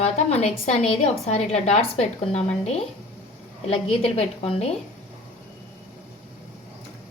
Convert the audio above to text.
తర్వాత మన ఎగ్స్ అనేది ఒకసారి ఇట్లా డాట్స్ పెట్టుకుందామండి. ఇలా గీతలు పెట్టుకోండి.